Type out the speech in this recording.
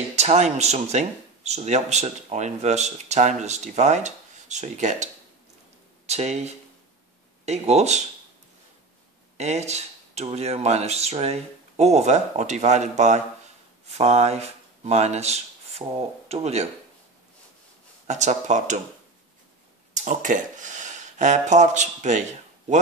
Times something, so the opposite or inverse of times is divide. So you get t equals 8w minus 3 over or divided by 5 minus 4w. That's that part done. Okay, part B.